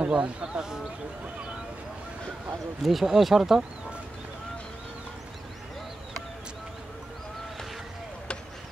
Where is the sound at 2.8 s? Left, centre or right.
Centre.